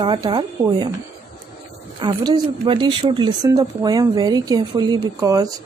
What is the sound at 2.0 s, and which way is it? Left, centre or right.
Speech, centre.